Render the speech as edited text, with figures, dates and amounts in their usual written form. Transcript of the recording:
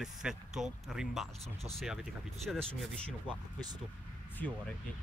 L'effetto rimbalzo, non so se avete capito. Se adesso mi avvicino qua a questo fiore e